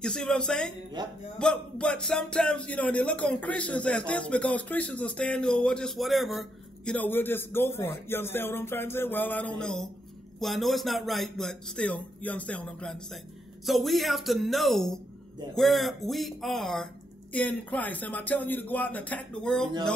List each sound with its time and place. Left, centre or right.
0.0 s speech: centre
1.0 s speech: centre
1.4 s speech: centre
8.1 s a sound: centre
10.4 s speech: centre